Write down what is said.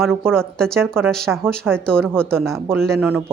উপর অত্যাচার করার সাহস হয়তো ওর হতো না, বললেন অনুপম।